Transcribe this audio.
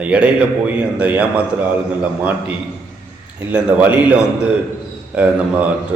இடையில போய் அந்த ஏமாத்துகிற ஆளுங்களில் மாட்டி, இல்லை இந்த வழியில் வந்து நம்ம.